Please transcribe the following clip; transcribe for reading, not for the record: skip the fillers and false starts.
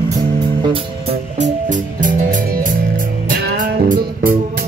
I looked over.